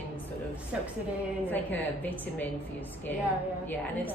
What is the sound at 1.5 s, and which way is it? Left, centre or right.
Speech, centre.